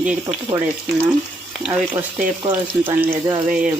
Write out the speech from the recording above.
జీడిపప్పు కూడా వేసుకుందాం. అవి ఫస్ట్ వేపుకోవాల్సిన పని లేదు, అవే.